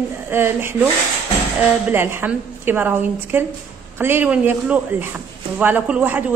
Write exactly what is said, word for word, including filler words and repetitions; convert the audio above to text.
الحلو بلا لحم كيما راهو ينتكل، قليل وين ياكلوا اللحم. Voilà، كل واحد.